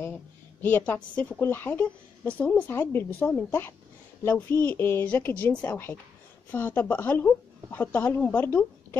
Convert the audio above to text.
هي بتاعه الصيف وكل حاجة، بس هم ساعات بيلبسوها من تحت لو في جاكيت جينز أو حاجة، فهطبقها لهم واحطها لهم برضو.